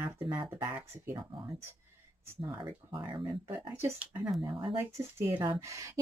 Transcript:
Have to mat the backs if you don't want. It's not a requirement, but I don't know. I like to see it on,